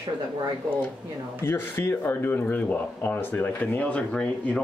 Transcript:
Sure that where I go, you know. Your feet are doing really well, honestly. Like the nails are great. You don't.